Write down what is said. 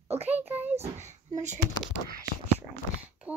Okay, guys, I'm gonna show you Asher's room. Pull.